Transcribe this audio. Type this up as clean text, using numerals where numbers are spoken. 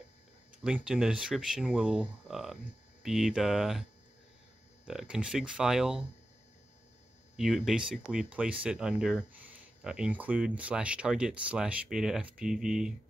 Linked in the description will be the config file. You basically place it under include slash target slash BetaFPV